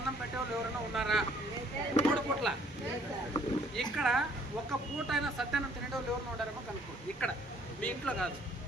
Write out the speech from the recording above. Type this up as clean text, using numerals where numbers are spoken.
అన్నం పెట్టేవాళ్ళు ఎవరైనా ఉన్నారా? మూడు పూట్ల ఇక్కడ ఒక్క పూట అయినా సత్యాన్నం తినేటోళ్ళు ఎవరైనా ఉన్నారేమో కనుక్కో. ఇక్కడ మీ ఇంట్లో కాదు.